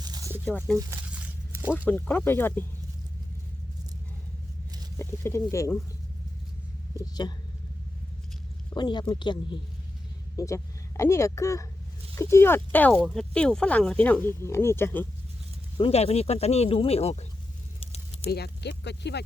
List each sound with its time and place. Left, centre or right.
0.0 s a sound: centre
0.4 s speech: centre
0.8 s a sound: centre
1.9 s speech: centre
4.9 s speech: centre
7.0 s speech: centre
8.7 s speech: centre
15.8 s speech: left
17.7 s a sound: left
18.3 s speech: left